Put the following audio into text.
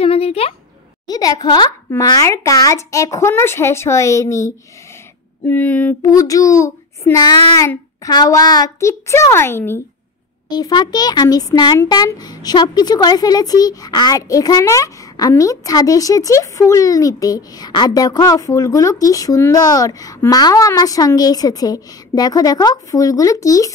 তোমাদেরকে। দেখো মার কাজ এখনো শেষ হয়নি, পুজো, স্নান, খাওয়া কিচ্ছু হয়নি। এই ফাঁকে আমি স্নান টান সব কিছু করে ফেলেছি। আর এখানে আমি ছাদে এসেছি ফুল নিতে। আর দেখো ফুলগুলো কি সুন্দর, মাও আমার সঙ্গে এসেছে। দেখো দেখো ফুলগুলো কি।